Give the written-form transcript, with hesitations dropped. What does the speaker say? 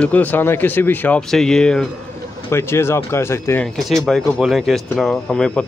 बिल्कुल आसान है, किसी भी शॉप से ये परचेज़ आप कर सकते हैं। किसी भाई को बोलें कि इस तरह हमें।